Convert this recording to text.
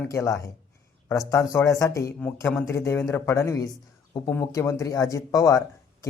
केला आहे. प्रस्थान सोहळ्यासाठी मुख्यमंत्री देवेंद्र फडणवीस, उपमुख्यमंत्री अजित पवार.